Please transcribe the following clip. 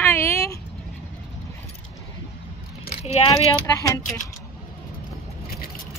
Ahí. Y ya había otra gente.